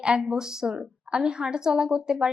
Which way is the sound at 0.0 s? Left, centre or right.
Right.